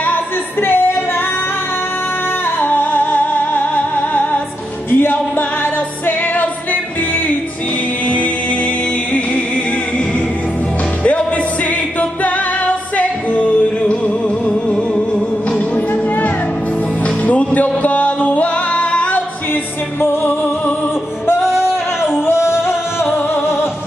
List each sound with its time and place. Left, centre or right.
0.0 s music: left
2.6 s music: left
12.9 s music: left
17.3 s music: left
20.0 s music: left
22.2 s music: left